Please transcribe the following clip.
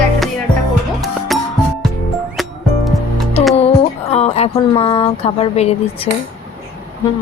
একটা ডিনারটা করবো। তো এখন মা খাবার বেড়ে দিচ্ছে।